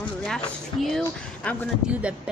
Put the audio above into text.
On the last few, I'm gonna do the